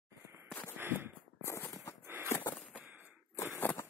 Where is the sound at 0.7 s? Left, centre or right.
Right.